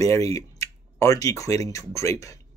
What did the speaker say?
Berry aren't equating to grape.